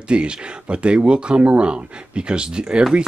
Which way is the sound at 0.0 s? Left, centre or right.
Centre.